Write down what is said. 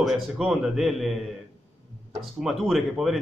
A seconda delle sfumature che può avere.